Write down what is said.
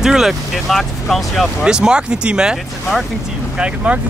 Tuurlijk. Dit maakt de vakantie af, hoor. Dit is het marketingteam, hè? Dit is het marketingteam. Kijk, het marketingteam.